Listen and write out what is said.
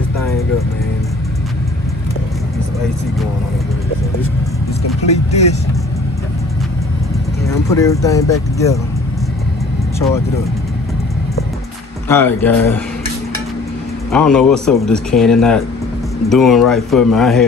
This thing up, man. Get some AC going on up here. So this complete this and put everything back together. Charge it up. All right, guys. I don't know what's up with this can. It's not doing right for me. I had